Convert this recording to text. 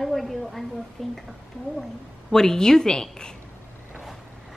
I were you, I would think a boy. What do you think?